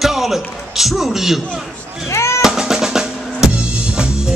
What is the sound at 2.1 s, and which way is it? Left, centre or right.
Music, left.